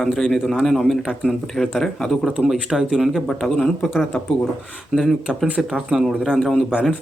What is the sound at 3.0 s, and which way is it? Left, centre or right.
Speech, centre.